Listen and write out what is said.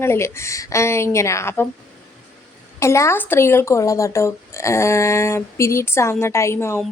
ഇങ്ങനെ. അപ്പം എല്ലാ സ്ത്രീകൾക്കും ഉള്ളതാട്ടോ പീരീഡ്സ് ആവുന്ന ടൈം ആവുമ്പോൾ.